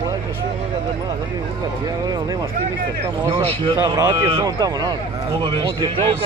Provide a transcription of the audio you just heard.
Još jednom Vratio se on tamo, znaš. On ti je.